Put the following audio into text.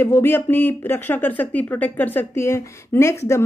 वो भी अपनी रक्षा कर सकती है, प्रोटेक्ट कर सकती है। Next, the